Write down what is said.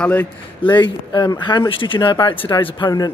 Lee, how much did you know about today's opponent,